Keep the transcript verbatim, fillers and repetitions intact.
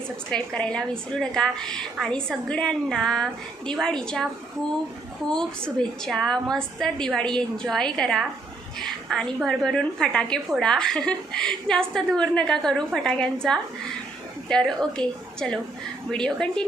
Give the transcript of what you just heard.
Subscribe करायला विसरू नका आणि सगळ्यांना दिवाळीच्या खूप खूप शुभेच्छा. मस्त दिवाळी एन्जॉय करा आणि भरभरून फटाके फोडा, जास्त धूर नका करू फटाक्यांचा. तर ओके, चलो, व्हिडिओ कंटिन्यू.